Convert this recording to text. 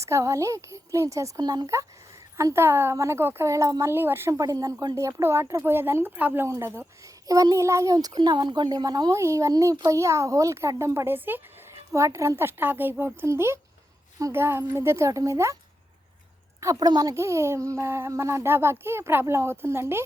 కావాలి. క్లీన్ చేసుకున్నాక అంతా మనకు ఒకవేళ మళ్ళీ వర్షం పడింది అనుకోండి, ఎప్పుడు వాటర్ పోయేదానికి ప్రాబ్లం ఉండదు. ఇవన్నీ ఇలాగే ఉంచుకున్నాం అనుకోండి మనము, ఇవన్నీ పోయి ఆ హోల్కి అడ్డం పడేసి వాటర్ అంతా స్టాక్ అయిపోతుంది ఇంకా మిద్దె తోట మీద. అప్పుడు మనకి మన డాబాకి ప్రాబ్లం అవుతుందండి.